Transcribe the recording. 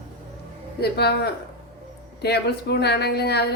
ഇതിപ്പം table spoon ആണെങ്കിൽ ഞാൻ അതിൽ